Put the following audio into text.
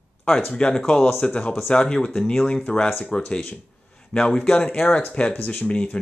All right, so we got Nicole all set to help us out here with the kneeling thoracic rotation. Now we've got an Airex pad positioned beneath her